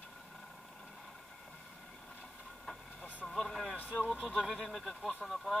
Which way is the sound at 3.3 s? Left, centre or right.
Centre.